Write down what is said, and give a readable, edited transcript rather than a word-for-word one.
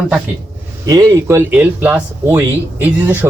A equal L plus OE, এই যে।